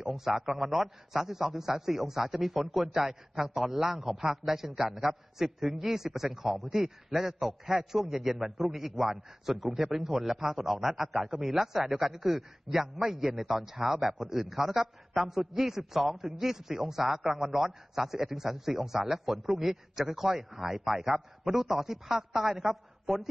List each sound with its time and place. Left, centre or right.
0.0 s a man's voice: centre